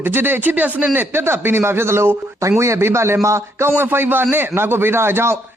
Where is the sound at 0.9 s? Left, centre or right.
Right.